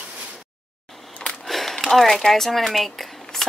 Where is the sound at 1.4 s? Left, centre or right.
Centre.